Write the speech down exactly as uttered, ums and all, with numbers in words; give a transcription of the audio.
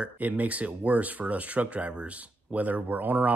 It makes it worse for us truck drivers, whether we're owner